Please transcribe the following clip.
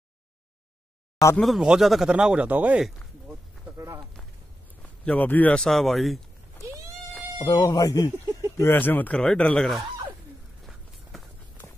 हाथ में तो बहुत ज्यादा खतरनाक हो जाता होगा ये। बहुत तगड़ा। जब अभी ऐसा है भाई। अबे ओ भाई तू ऐसे मत कर भाई, डर लग रहा है।